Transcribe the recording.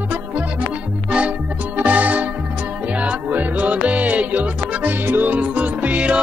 Me acuerdo de ellos, tiro un suspiro.